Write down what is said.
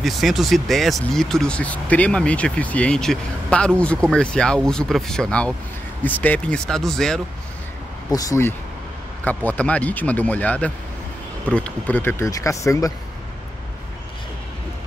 910 litros, extremamente eficiente para o uso comercial, uso profissional. Step em estado zero, possui capota marítima, dê uma olhada, o protetor de caçamba.